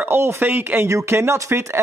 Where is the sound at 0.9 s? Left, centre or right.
Right.